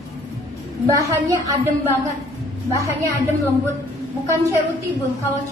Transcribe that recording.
Bahannya adem banget, bahannya adem lembut, bukan ceruti bun. Kalau